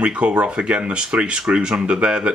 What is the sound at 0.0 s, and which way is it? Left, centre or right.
Speech, right.